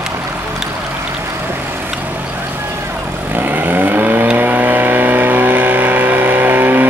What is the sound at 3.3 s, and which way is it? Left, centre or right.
Vehicle, right.